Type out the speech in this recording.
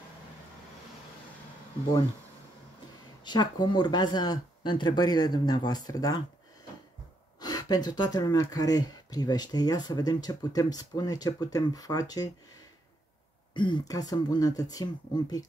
Bun. Și acum urmează întrebările dumneavoastră, da? Pentru toată lumea care privește. Ia să vedem ce putem spune, ce putem face ca să îmbunătățim un pic.